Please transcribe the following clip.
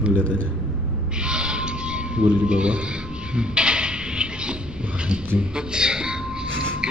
Lu lihat aja. Gue di bawah. Wah, anjing.